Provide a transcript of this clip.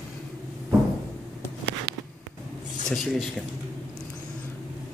چەشیلیش کە.